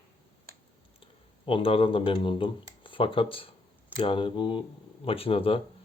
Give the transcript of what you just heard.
Onlardan da memnundum. Fakat yani bu makinede